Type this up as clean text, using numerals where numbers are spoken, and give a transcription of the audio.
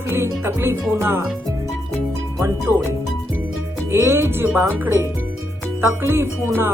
તકલીફોના વંટોળે, એ જ બાંકડે તકલીફોના.